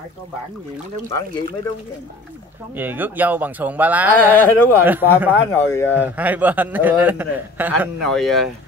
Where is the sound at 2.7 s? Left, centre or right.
Centre.